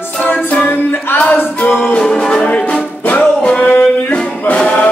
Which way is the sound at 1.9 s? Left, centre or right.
Centre.